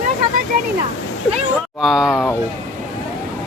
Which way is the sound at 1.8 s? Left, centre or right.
Centre.